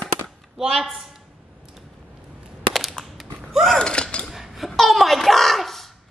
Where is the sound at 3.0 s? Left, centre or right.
Left.